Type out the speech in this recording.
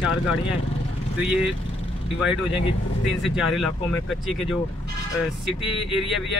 4 गाड़ियाँ हैं तो ये डिवाइड हो जाएंगी 3 से 4 इलाकों में। कच्ची के जो सिटी एरिया भी है।